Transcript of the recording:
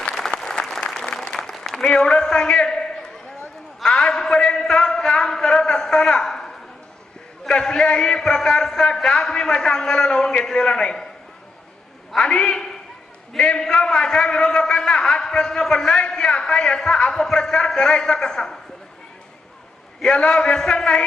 मी एवढंच सांगेन, आजपर्यंत काम करत असताना कसल्याही प्रकारचा डाग मी माझ्या अंगाला लावून घेतलेला नाही. आणि नेमकं माझ्या विरोधकांना हाच प्रश्न पडलाय की आता याचा अपप्रचार करायचा कसा? याला व्यसन नाही.